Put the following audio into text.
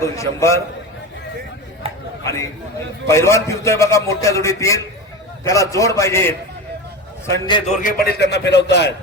100. आणि पैलवान फिरतोय बघा मोठ्या जोडीतील, त्याला जोड पाहिजे. संजय दोरगे पाटील त्यांना फिरवतायत.